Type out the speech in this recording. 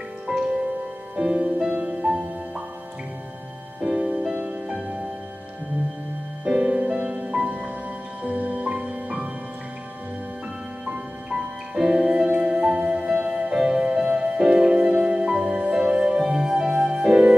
(no speech)